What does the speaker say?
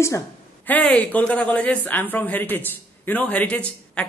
না। Hey Kolkata colleges, I am from Heritage. You know Heritage?